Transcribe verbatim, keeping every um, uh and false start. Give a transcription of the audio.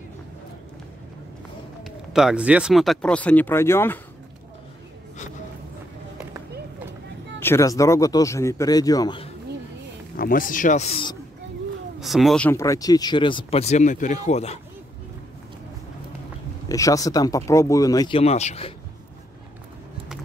Так, здесь мы так просто не пройдем. Через дорогу тоже не перейдем. А мы сейчас сможем пройти через подземный переход. И сейчас я там попробую найти наших.